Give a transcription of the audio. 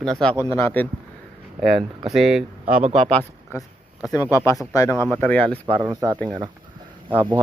Pinasako na natin. Ayan, kasi magpapasok tayo ng materyales para sa ating buhay.